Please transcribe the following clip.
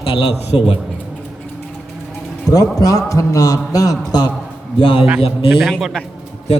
แต่ละส่วน เพราะพระขนาดหน้าตักใหญ่อย่างนี้ ไปข้างบนไป จะ